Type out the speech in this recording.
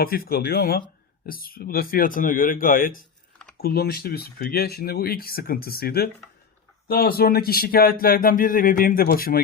Hafif kalıyor ama bu da fiyatına göre gayet kullanışlı bir süpürge. Şimdi bu ilk sıkıntısıydı. Daha sonraki şikayetlerden biri de ve benim de başıma